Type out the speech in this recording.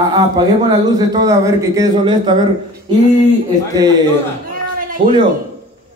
Apaguemos las luces todas, a ver que quede solo esta, a ver. Y Julio.